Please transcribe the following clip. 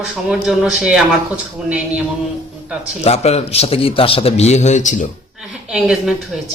সময়ের জন্য সে আমার খোঁজ খবর নেয়নি, এমনটা ছিল। তা আপনার সাথে কি তার সাথে বিয়ে হয়েছিল? এঙ্গেজমেন্ট হয়েছে।